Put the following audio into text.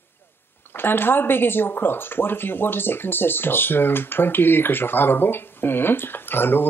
And how big is your croft? What does it consist of? It's 20 acres of arable, and over